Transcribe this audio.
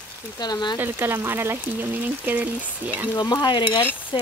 El calamar. El calamar al ajillo, miren qué delicia. Le vamos a agregar